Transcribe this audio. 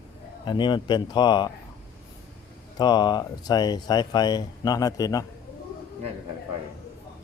อันนี้มันเป็นท่อใส่สายไฟเนาะน่าตื่นเนาะ น่าจะสายไฟ